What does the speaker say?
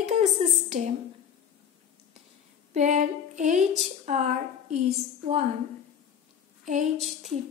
System where HR is 1, H theta.